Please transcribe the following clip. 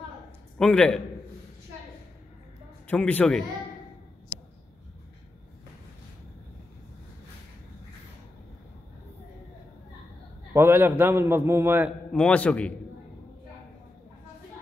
공대. 준비 소개. وضع الأقدام المضمومة مواسوقي.